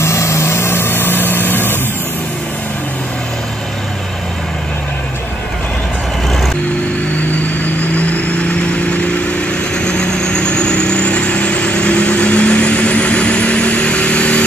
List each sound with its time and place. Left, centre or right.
0.0 s vehicle: left
7.6 s vehicle: left